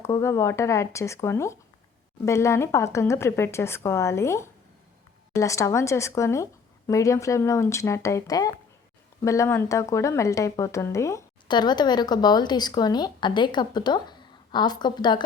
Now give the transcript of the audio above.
తక్కువగా water add చేసుకొని బెల్లాన్ని పాకంగా ప్రిపేర్ చేసుకోవాలి. ఇలా స్టవ్ ఆన్ చేసుకొని మీడియం ఫ్లేమ్లో ఉంచినట్టయితే బెల్లం అంతా కూడా మెల్ట్ అయిపోతుంది. తర్వాత వేరొక బౌల్ తీసుకొని అదే కప్పుతో హాఫ్ కప్ దాకా.